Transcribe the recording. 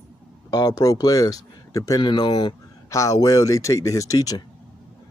All-pro players, depending on how well they take to his teaching.